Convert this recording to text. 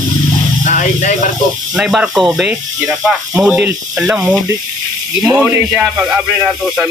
Naay barko. Nay barko be. Girapa. Model. Alam model. Mo ni siya pag abre nato sa.